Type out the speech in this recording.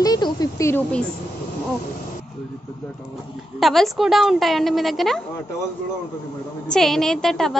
250 rupees. ఇది పెద్ద towel. Towels కూడా ఉంటాయండి మీ దగ్గర? టవల్ కూడా ఉంటుంది మేడం. ఇది చేనేత టవల్.